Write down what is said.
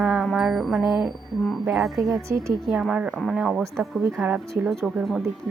আমার মানে বেড়াতে গেছি ঠিকই, আমার মানে অবস্থা খুবই খারাপ ছিল, চোখের মধ্যে কী।